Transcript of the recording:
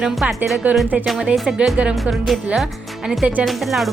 गरम पातेलं करून त्याच्यामध्ये हे सगळं गरम करून घेतलं आणि त्याच्यानंतर लाडू.